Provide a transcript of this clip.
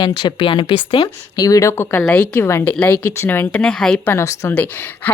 అని చెప్పి అనిపిస్తే ఈ వీడియోకి ఒక లైక్ ఇవ్వండి. లైక్ ఇచ్చిన వెంటనే హైప్ అని వస్తుంది.